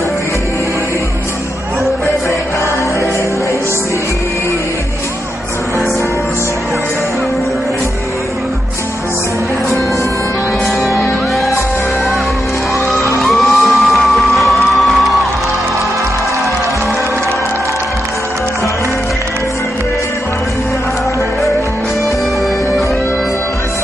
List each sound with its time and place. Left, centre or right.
13.2 s music: centre